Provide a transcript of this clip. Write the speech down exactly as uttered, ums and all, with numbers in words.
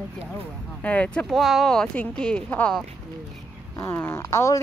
哎，吃饱哦，身体吼。啊，后。